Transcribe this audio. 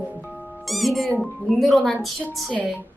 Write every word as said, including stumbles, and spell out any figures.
우리는 목 늘어난 티셔츠에.